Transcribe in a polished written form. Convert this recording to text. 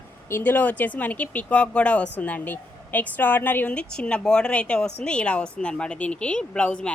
ఇందులో వచ్చేసి మనకి పికాక్ కూడా వస్తుందండి. ఎక్స్ట్రాడినరీ ఉంది. చిన్న బార్డర్ అయితే వస్తుంది. ఇలా వస్తుంది అనమాట దీనికి బ్లౌజ్.